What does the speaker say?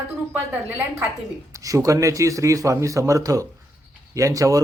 उपवास धरलेला आहे आणि खाते मी. शिवकन्याची श्री स्वामी समर्थ यांच्यावर.